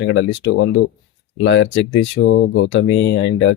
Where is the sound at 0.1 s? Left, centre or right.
Left.